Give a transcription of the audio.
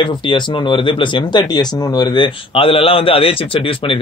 A50s ஒன்று வருது, plus M30s ஒன்று வருது. அதுலலாம் வந்து அதே சிப்செட் யூஸ் பண்ணிருக்காங்க.